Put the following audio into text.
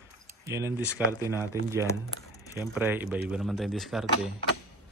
Yan ang diskarte natin dyan. Siyempre, iba-iba naman tayong diskarte.